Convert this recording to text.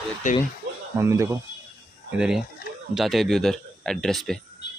देखते भी मम्मी देखो इधर ही है, जाते भी उधर एड्रेस पे।